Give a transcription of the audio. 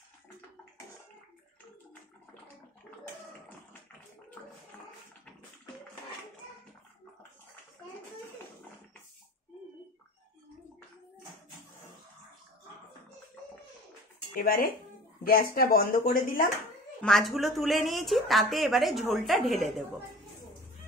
এবারে গ্যাসটা বন্ধ করে দিলাম। মাছগুলো তুলে নিয়েছি, তাতে এবারে ঝোলটা ঢেলে দেব।